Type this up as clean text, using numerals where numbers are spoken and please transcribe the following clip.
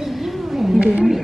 Hindi.